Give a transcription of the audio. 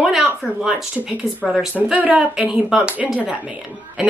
Went out for lunch to pick his brother some food up, and he bumped into that man. And